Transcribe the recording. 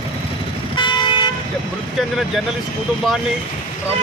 మృతి చెందిన జర్నలిస్ట్ కుటుంబాన్ని.